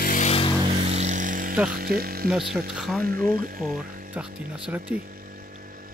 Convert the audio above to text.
तख्त Nusrat Khan road और तख्त नसरती।